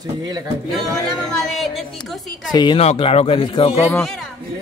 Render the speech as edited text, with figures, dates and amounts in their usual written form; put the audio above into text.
Sí, le cae bien. No, la mamá de Tico sí cae. Sí, no, claro que es ¿cómo?